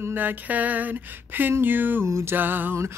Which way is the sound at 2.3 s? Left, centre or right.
Right.